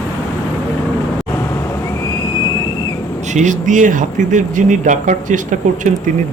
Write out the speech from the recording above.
শীষ দিয়ে হাতিদের যিনি ডাকার চেষ্টা করছেন তিনি।